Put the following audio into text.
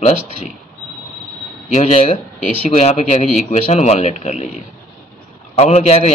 + 3 ये हो जाएगा। इसी को यहाँ पे क्या कीजिए, इक्वेशन 1 लेट कर लीजिए। अब हम लोग क्या करें,